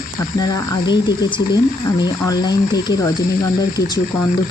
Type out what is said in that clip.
আপনারা আগেই দেখেছিলেন আমি অনলাইন থেকে রজনীগন্ধার কিছু কন্দ।